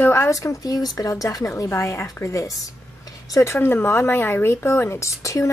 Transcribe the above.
So I was confused, but I'll definitely buy it after this. So it's from the ModMyi repo, and it's